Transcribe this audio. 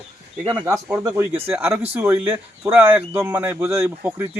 এখানে গাছ অর্ধেক হয়ে গেছে, আরো কিছু হইলে পুরা একদম মানে বোঝা যাইব প্রকৃতি।